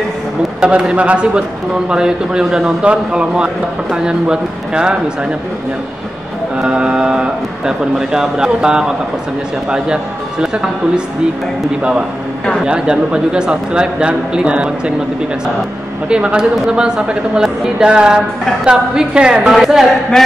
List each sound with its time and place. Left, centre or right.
0.6 s a woman's voice: centre
6.7 s a woman's voice: centre
10.4 s a woman's voice: centre
12.6 s a woman's voice: centre
16.1 s a woman's voice: centre
19.4 s a woman's voice: centre
20.1 s a sound: centre